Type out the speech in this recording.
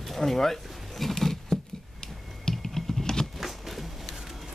Anyway.